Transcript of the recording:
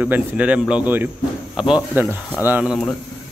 ബെൻസിന്റെ ഒരു എംബ്ലമൊക്കെ വരും. അപ്പോൾ ഇതുണ്ട്, അതാണ് നമ്മൾ.